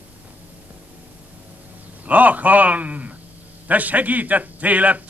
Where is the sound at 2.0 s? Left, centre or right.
Right.